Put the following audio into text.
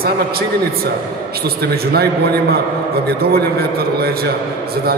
Sama činjenica što ste među najboljima vam je dovoljan vetar u leđa za dalje.